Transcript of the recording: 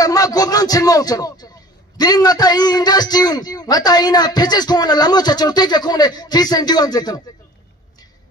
མ་གོ་བློན་ཆེན་མོ་ཡོང་ཆ་ནོག། དེ་རིང་ང་ཏང་ཨི་ཨིན་ཌས་ཊྲི་ཡུན་ང་ཏང་ཨི་ན་ཕེ་ཅེས་ཁོང་ལ་ལ་མོ་ཆ་ཆ་ནོག། དེ་ཕི་ཁོང་ནེ་371ཟེར་ཏེ་ནོག།